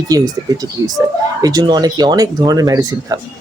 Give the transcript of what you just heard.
কি হয়েছে, পেটে কি হয়েছে। এই জন্য অনেকে অনেক ধরনের মেডিসিন খান।